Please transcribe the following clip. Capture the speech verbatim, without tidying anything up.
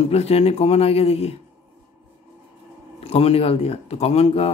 Plus tan A common आ गया, देखिए common निकाल दिया, तो कॉमन का।